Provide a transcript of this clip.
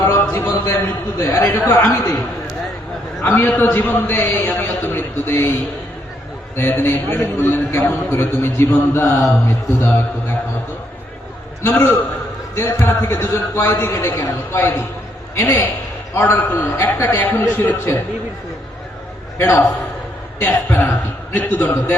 রব জীবন দেয়, মৃত্যু দেয়, আর এটা তো আমি দেই, আমিও তো জীবন দেই, আমিও তো মৃত্যু দেই। সাইয়েদনা ইব্রাহিম বললেন, কেমন করে তুমি জীবন দাও, মৃত্যু দাও, একটু দেখাও তো। নমরুদ জেলখানা থেকে দুজন কয়েদিকে ডেকে আনলো। কয়েদি এনে অর্ডার করলো, একটাকে এখনই শিরোচ্ছেদ, head of, death penalty, মৃত্যুদণ্ড।